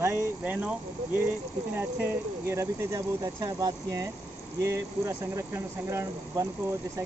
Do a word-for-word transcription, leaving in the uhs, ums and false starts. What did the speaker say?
भाई बहनों, ये कितने अच्छे, ये रवि तेजा बहुत अच्छा बात किए हैं। ये पूरा संरक्षण संग्रहण वन को जैसा।